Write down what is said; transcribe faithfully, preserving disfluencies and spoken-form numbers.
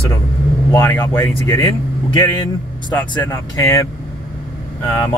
Sort of lining up, waiting to get in. We'll get in, start setting up camp. Um,